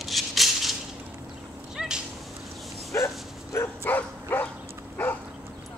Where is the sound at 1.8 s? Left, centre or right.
Centre.